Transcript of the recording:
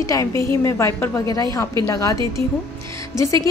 Time पे ही मैं wiper वगैरह यहाँ पे लगा देती हूँ, जिससे कि।